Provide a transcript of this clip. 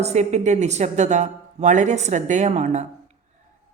ഔസേപ്പിന്റെ നിശബ്ദത വളരെ ശ്രദ്ധേയമാണ്.